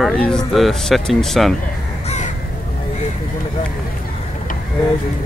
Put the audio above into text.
Is the setting sun.